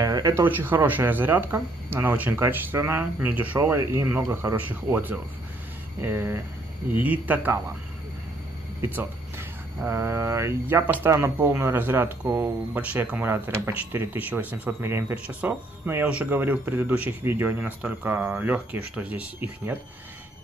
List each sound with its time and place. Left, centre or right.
0.0 s a sound: right
0.4 s speech: right
3.7 s mantra: right
4.6 s speech: right
5.9 s mantra: right
6.9 s speech: right
8.8 s music: right
9.8 s mantra: right
11.1 s speech: right
12.7 s speech: right